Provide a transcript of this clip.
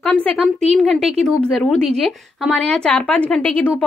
कम से कम 3 घंटे की धूप ज़रूर दीजिए। हमारे यहाँ 4-5 घंटे की धूप।